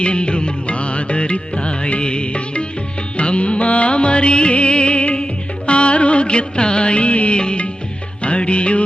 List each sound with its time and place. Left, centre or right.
0.0 s music: left
7.3 s music: left